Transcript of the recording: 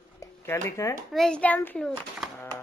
क्या लिखा है? Wisdom flute.